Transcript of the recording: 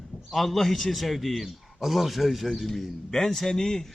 Allah için sevdiğim. Allah seni sevdiğim. Ben seni.